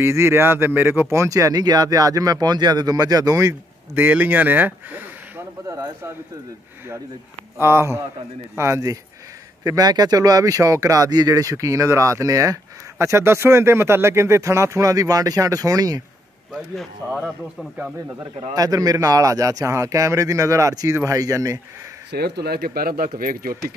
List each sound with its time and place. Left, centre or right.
0.0 s speech: right
3.9 s speech: right
5.7 s speech: right
7.5 s speech: right
9.6 s speech: right
13.0 s speech: right
16.5 s a man's voice: centre
18.5 s speech: right